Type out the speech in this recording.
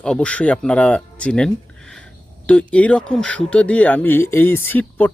অবশ্যই আপনারা চিনেন। তো এই রকম সুতো দিয়ে আমি এই সিটপট।